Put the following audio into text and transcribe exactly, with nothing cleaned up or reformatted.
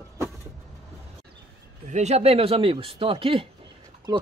Veja bem, meus amigos, estão aqui.